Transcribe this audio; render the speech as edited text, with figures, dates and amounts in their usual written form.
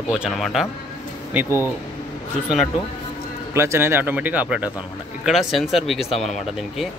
అనమాట. మీకు చూస్తున్నట్టు క్లచ్ అనేది ఆటోమేటిక్గా ఆపరేట్ అవుతుంది అనమాట. ఇక్కడ సెన్సర్ బిగిస్తామన్నమాట దీనికి.